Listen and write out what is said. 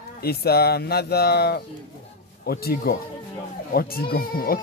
It's another Otigo. Otigo.